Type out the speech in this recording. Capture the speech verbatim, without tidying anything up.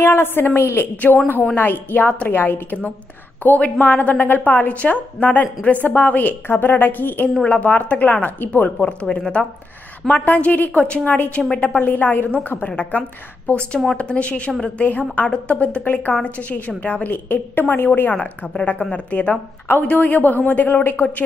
മലയാള സിനിമയിലെ John Honai യാത്രയായിരിക്കുന്നു. Covid മാനദണ്ഡങ്ങൾ പാലിച്ച് നടൻ റിസബാവയെ ഖബറടക്കി എന്നുള്ള വാർത്തകളാണ് ഇപ്പോൾ പുറത്തുവരുന്നത്. മട്ടാഞ്ചേരി കൊച്ചങ്ങാടി ചെമ്പിട്ടപ്പള്ളിയിലായിരുന്നു ഖബറടക്കം. പോസ്റ്റ്മോർട്ടത്തിന് ശേഷം മൃതദേഹം അടുത്ത ബന്ധുക്കളെ കാണിച്ച ശേഷം രാവിലെ എട്ട് മണിയോടെയാണ് ഖബറടക്കം നടത്തിയത്. ഔദ്യോഗിക ബഹുമതികളോടെ കൊച്ചി.